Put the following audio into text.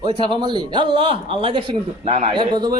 ওই ছাপা মারলি আল্লাহ আল্লাহ দেখছে কিন্তু। না, না, এক গজব।